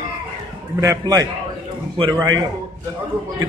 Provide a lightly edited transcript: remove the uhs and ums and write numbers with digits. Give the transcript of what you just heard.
Give me that plate. Put it right here. Get